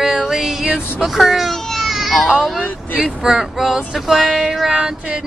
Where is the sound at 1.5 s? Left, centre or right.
Centre.